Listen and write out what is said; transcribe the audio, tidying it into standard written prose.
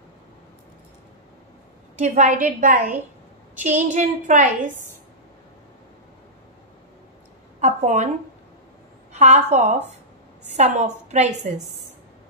divided by change in price upon half of sum of prices.